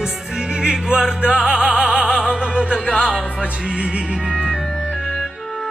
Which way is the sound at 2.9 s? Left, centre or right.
Left.